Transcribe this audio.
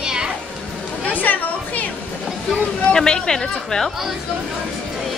Ja, dan zijn we ook gym. Ja, maar ik ben het toch wel?